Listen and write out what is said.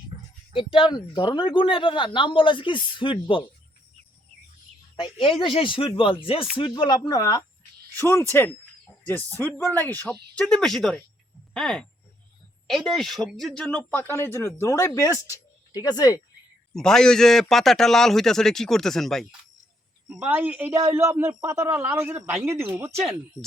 এটার ধরনের গুণে এটার নাম বলা হয়েছে কি সুইট বল। তাই এই যে সেই সুইট বল, যে সুইট বল আপনারা শুনছেন যে সুইট বল নাকি সবচেয়ে বেশি ধরে, হ্যাঁ, এইটাই সবজির জন্য পাকানোর জন্য দুটোই বেস্ট, ঠিক আছে। ভাই, ওই যে পাতাটা লাল হইতাছে, ওটা কি করতেছেন ভাই? ভাই, এইটা হইলো আপনার পাতাটা লাল হয়েছে, ভাঙিয়ে দিব, বুঝছেন?